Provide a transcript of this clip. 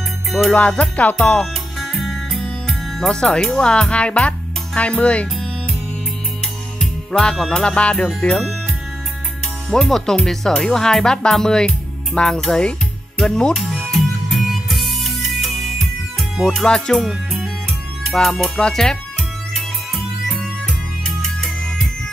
Đôi loa rất cao to. Nó sở hữu hai bát 20. Loa của nó là 3 đường tiếng. Mỗi một thùng thì sở hữu 2 bát 30, màng giấy, gân mút, một loa chung và một loa chép.